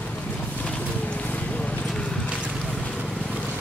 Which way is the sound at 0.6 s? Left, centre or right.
Left.